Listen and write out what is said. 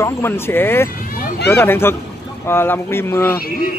Đoán của mình sẽ trở thành hiện thực, là một niềm.